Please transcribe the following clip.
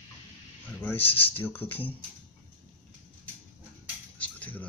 My rice is still cooking. Let's go take a look.